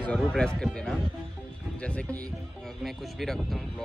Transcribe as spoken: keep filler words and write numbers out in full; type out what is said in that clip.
ज़रूर प्रेस कर देना, जैसे कि मैं कुछ भी रखता हूँ।